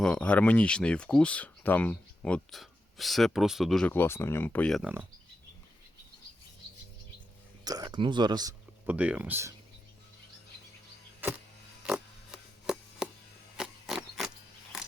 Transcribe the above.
Гармонічний вкус, там от все просто дуже класно в ньому поєднано. Так, ну зараз подивимось.